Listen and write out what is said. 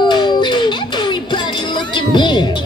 Everybody look at me.